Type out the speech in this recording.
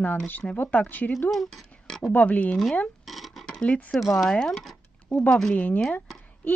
Изнаночной. Вот так чередуем убавление, лицевая, убавление и